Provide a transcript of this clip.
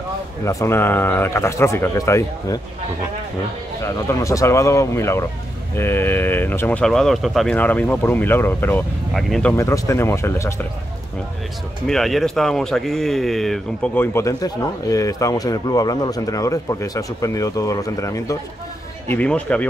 La zona catastrófica que está ahí, ¿eh? O sea, a nosotros nos ha salvado un milagro. Nos hemos salvado, esto está bien ahora mismo por un milagro, pero a 500 metros tenemos el desastre. Eso. Mira, ayer estábamos aquí un poco impotentes, ¿no? Estábamos en el club hablando los entrenadores porque se han suspendido todos los entrenamientos y vimos que había